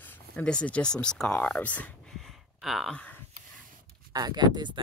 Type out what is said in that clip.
And this is just some scarves. I got this